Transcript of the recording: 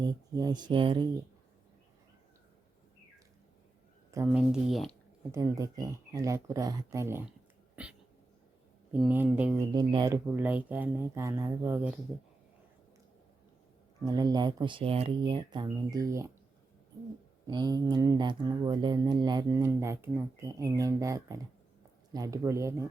Like ചെയ്യുക, share ചെയ്യുക, comment ചെയ്യുക. അതെന്തൊക്കെ എല്ലാവർക്കും റാഹത്തല്ലേ. പിന്നെ എന്റെ വീട് എല്ലാവരും ഫുള്ളായി കാണുക, കാണാതെ പോകരുത്. നിങ്ങളെല്ലാവർക്കും ഷെയർ ചെയ്യുക, കമൻറ്റ് ചെയ്യുക. ഞാൻ ഇങ്ങനെ ഉണ്ടാക്കുന്ന പോലെ ഒന്ന് എല്ലാവരും ഒന്ന് ഉണ്ടാക്കി നോക്കുക. എങ്ങനെ ഉണ്ടാക്കല, അടിപൊളിയാണ്.